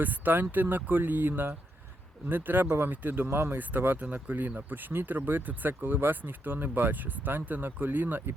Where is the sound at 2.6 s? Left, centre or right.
Right.